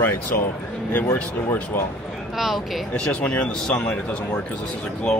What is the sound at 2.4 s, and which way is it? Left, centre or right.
Speech, centre.